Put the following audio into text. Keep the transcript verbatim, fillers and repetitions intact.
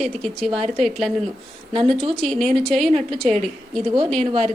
చేతికిచ్చి వారితో ఇట్లనెను, నన్ను చూచి నేను చేయునట్లు చేయుడి. ఇదిగో, నేను వారి.